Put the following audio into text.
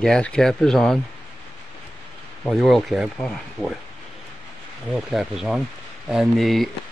Gas cap is on, or the oil cap, oh boy, oil cap is on, and the